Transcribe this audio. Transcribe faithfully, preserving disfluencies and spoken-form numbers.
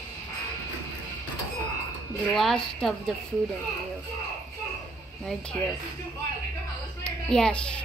The last of the food in here. Right here. Yes.